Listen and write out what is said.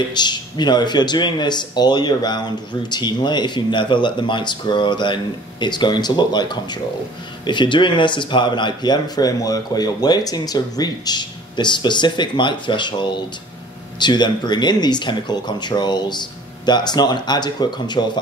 Which, you know, if you're doing this all year round routinely, if you never let the mites grow, then it's going to look like control. If you're doing this as part of an IPM framework where you're waiting to reach this specific mite threshold to then bring in these chemical controls, that's not an adequate control for